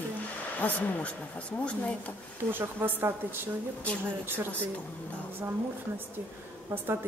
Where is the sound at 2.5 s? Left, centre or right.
Right.